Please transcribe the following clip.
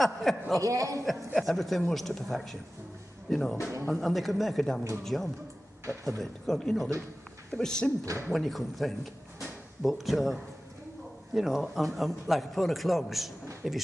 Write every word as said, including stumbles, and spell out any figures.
Yeah. Everything was to perfection, you know, and, and they could make a damn good job of it. Because, you know, they, it was simple when you couldn't think, but, uh, you know, and, and like a pair of clogs, if you